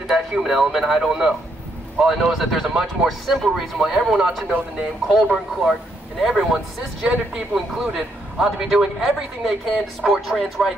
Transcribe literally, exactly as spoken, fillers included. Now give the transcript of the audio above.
That human element, I don't know. All I know is that there's a much more simple reason why everyone ought to know the name Colburn Clark, and everyone, cisgendered people included, ought to be doing everything they can to support trans rights.